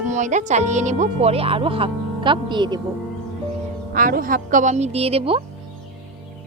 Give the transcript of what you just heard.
ময়দা চালিয়ে নেব, পরে আরও হাফ কাপ দিয়ে দেব। আরও হাফ কাপ আমি দিয়ে দেব।